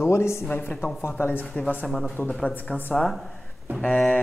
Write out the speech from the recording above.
E vai enfrentar um Fortaleza que teve a semana toda para descansar.